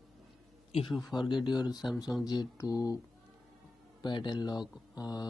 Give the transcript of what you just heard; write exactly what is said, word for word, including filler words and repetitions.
If you forget your Samsung J two pattern lock uh,